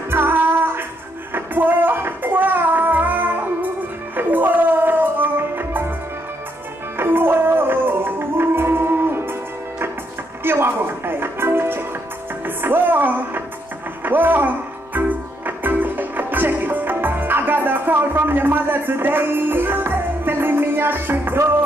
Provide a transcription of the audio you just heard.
Ah, whoa, whoa, whoa, whoa. You want go? Hey, check it. Whoa, whoa. Check it. I got a call from your mother today, telling me I should go.